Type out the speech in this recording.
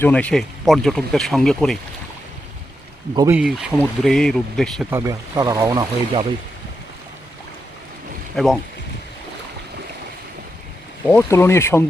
এসে পর্যটকদের সঙ্গে করে গভীর সমুদ্রের উদ্দেশ্যে তারা রওনা হয়ে যাবে এবং অতুলনীয়।